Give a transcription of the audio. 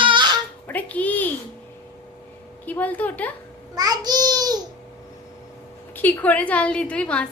ওটা কি? কি বলতো ওটা? কি করে জানলি তুই?